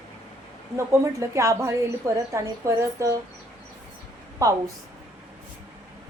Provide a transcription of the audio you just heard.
नको म्हटलं की आभाळ येईल परत आणि परत पाऊस.